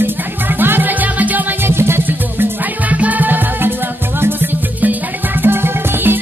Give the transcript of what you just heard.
Mwato kyama ky'omanye kitattibwa omu. Laba Galiwango bamusigudde.